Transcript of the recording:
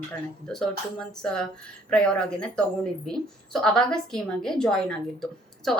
ನಾಮಕರಣ ಇದ್ದಿದ್ದು. So 2 months prior ಆಗೇನೆ ತೊಗೊಂಡಿದ್ವಿ. So ಅವಾಗ ಸ್ಕೀಮಾಗೆ ಜಾಯಿನ್ ಆಗಿದ್ದು. ಸೊ.